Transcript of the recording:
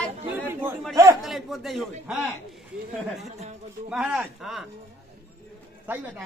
हाँ। महाराज। हाँ। सही बता।